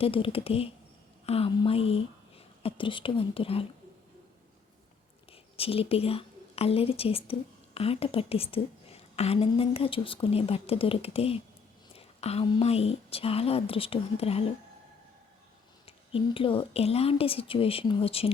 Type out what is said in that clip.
దొరికితే ఆ అమ్మాయి అదృష్టవంతురాలు. చిలిపిగా అల్లరి చేస్తూ, ఆట పట్టిస్తూ, ఆనందంగా చూసుకునే భర్త దొరికితే ఆ అమ్మాయి చాలా అదృష్టవంతురాలు. ఇంట్లో ఎలాంటి సిచ్యువేషన్ వచ్చినా.